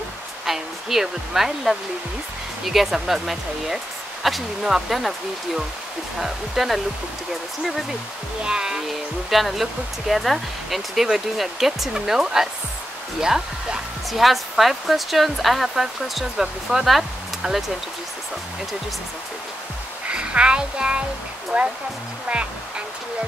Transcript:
I am here with my lovely niece. You guys have not met her yet. Actually, no, I've done a video with her. We've done a lookbook together. Isn't it, baby? Yeah. Yeah, we've done a lookbook together, and today we're doing a get to know us. Yeah? Yeah. She has 5 questions. I have 5 questions, but before that, I'll let her introduce herself. Introduce yourself, baby. Hi guys, welcome to my Auntie.